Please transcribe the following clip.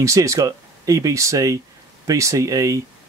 You can see it's got EBC, BCE,